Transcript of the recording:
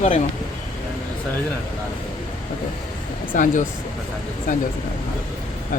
പറയുമോ? ഞാൻ സർജനാണ് Alappuzha. Okay, San Jose.